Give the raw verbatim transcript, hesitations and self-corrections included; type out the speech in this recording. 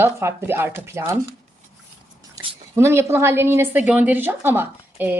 Farklı bir arka plan. Bunun yapılı hallerini yine size göndereceğim ama e,